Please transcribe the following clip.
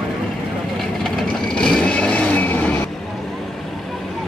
(no speech)